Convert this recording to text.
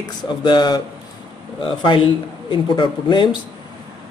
Of the file input output names.